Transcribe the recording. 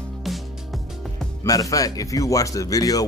Matter of fact, if you watch the video